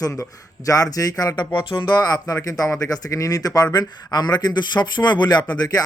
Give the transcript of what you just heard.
যার যেই কালারটা পছন্দ আপনারা কিন্তু আমাদের কাছ থেকে নিয়ে নিতে পারবেন। আমরা কিন্তু সবসময় বলি আপনাদেরকে।